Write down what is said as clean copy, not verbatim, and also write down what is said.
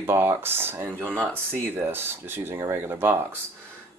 Box, and you'll not see this just using a regular box.